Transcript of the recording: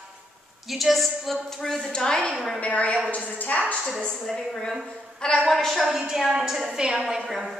You just look through the dining room area, which is attached to this living room, and I want to show you down into the family room.